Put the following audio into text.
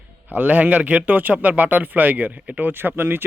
আর লেহেঙ্গার ঘেরটা হচ্ছে আপনার বাটারফ্লাই ঘের। এটা হচ্ছে আপনার নিচে।